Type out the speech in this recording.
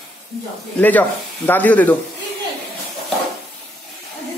ले जाओ, दादी को दे दो।